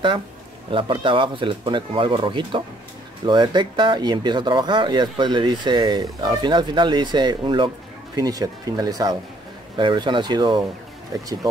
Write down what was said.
En la parte de abajo se les pone como algo rojito, lo detecta y empieza a trabajar, y después le dice, al final le dice unlock finished, finalizado. La reversión ha sido exitosa.